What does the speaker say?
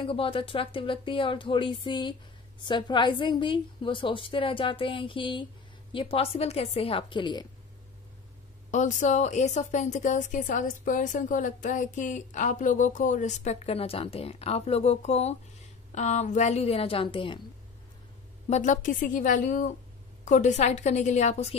को बहुत अट्रैक्टिव लगती है और थोड़ी सी सरप्राइजिंग भी। वो सोचते रह जाते हैं कि ये पॉसिबल कैसे है आपके लिए। Also S of pentacles के साथ इस पर्सन को लगता है कि आप लोगों को रिस्पेक्ट करना जानते हैं, आप लोगों को वैल्यू देना जानते हैं। मतलब किसी की वैल्यू को डिसाइड करने के लिए आप उसकी